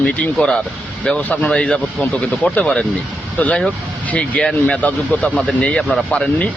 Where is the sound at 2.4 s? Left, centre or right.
Left.